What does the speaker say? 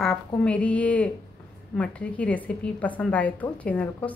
आपको मेरी ये मठरी की रेसिपी पसंद आए तो चैनल को।